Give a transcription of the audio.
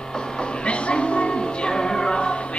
Messenger of